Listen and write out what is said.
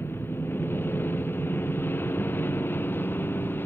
(no speech)